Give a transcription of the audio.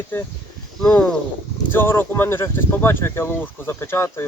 Ну, цього року в мене вже хтось побачив, як я ловушку запечатаю.